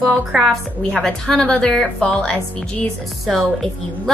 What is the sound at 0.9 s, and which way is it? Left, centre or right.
Speech, centre.